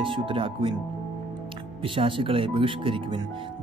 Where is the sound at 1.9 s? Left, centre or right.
Right.